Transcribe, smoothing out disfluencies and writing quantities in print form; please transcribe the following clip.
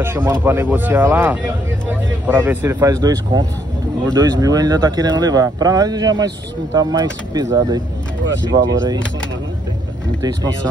Chamando pra negociar lá, pra ver se ele faz dois contos. Por 2.000 ele ainda tá querendo levar. Pra nós já é mais, tá mais pesado aí esse valor aí. Não tem expansão.